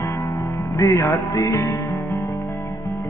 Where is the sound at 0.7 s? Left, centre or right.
Left.